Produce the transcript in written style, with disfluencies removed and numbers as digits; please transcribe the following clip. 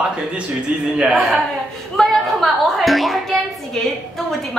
斷啲樹枝先嘅。係啊，唔係啊，同埋我係驚自己都會跌埋。